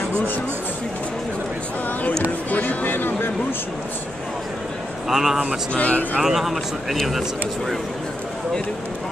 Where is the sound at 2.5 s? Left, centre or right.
Left.